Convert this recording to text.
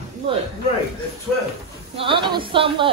Look. Right, that's 12. No, there was something left.